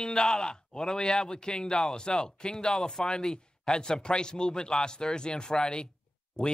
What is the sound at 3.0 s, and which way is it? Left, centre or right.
Speech, left.